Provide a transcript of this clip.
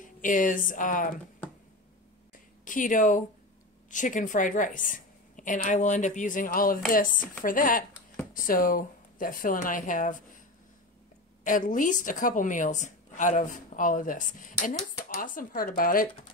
Is keto chicken fried rice. And I will end up using all of this for that so that Phil and I have at least a couple meals out of all of this. And that's the awesome part about it.